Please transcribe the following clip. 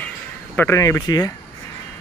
पटरी नहीं बिछी है।